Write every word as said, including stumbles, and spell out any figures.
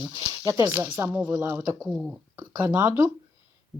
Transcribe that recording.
Я теж за- замовила отаку Канаду.